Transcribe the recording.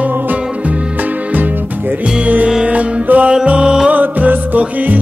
Queriendo al otro escogí.